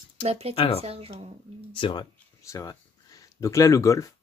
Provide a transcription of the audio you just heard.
Bah, platine, Alors. C'est argent. C'est vrai, c'est vrai. Donc là, le golf.